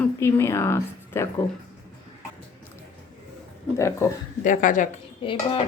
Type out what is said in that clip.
টিমে দেখো দেখো, দেখা যাক এবার।